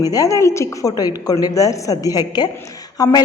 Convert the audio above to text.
ಇದೆ, ಅದರಲ್ಲಿ ಚಿಕ್ಕ ಫೋಟೋ ಇಟ್ಕೊಂಡಿದ್ದಾರೆ ಸದ್ಯಕ್ಕೆ. ಆಮೇಲೆ.